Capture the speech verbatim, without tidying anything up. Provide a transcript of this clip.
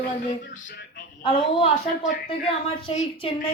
পারবে। আর ও আসার পর থেকে আমার সেই চেন্নাই।